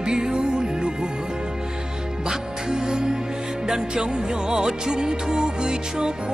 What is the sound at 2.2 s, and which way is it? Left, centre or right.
Music, right.